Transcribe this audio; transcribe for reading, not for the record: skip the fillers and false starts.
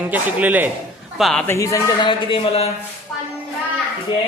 संख्या शिकलेल्या आहेत. पहा, आता ही संख्या सांगा किती आहे मला? किती आहे?